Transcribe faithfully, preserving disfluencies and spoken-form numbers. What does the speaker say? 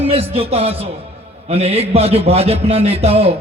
હંમેશ જોતા હશો અને એક બાજુ ભાજપના નેતાઓ.